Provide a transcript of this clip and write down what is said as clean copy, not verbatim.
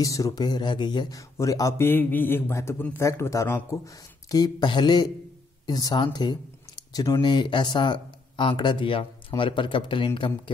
रुपये रह गई है। और आप ये भी एक महत्वपूर्ण फैक्ट बता रहा हूँ आपको कि पहले इंसान थे जिन्होंने ऐसा आंकड़ा दिया हमारे per capital income के।